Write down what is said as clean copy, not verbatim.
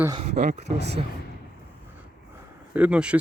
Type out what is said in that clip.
Актроса. Видно, що.